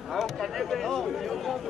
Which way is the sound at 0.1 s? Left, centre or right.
Centre.